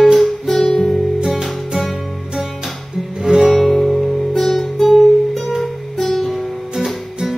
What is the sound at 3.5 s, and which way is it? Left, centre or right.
Music, centre.